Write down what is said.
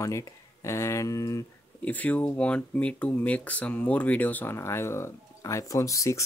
On it. And if you want me to make some more videos on iPhone 6.